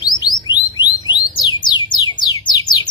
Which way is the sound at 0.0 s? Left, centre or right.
Centre.